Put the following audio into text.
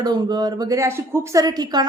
डोंगर वगैरे अशी खूप सारे ठिकाणं.